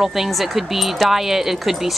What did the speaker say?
Things. It could be diet, it could be